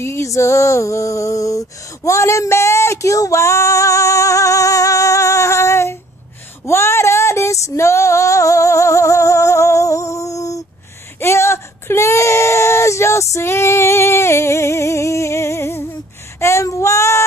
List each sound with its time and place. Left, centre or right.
0.0 s music: left
0.3 s music: left
2.0 s female singing: left
11.1 s a sound: left